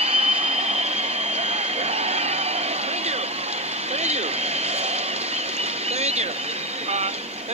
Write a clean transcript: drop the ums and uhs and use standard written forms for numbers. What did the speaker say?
Thank you. Thank you. Thank you.